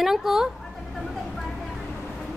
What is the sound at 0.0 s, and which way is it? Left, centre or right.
Speech, centre.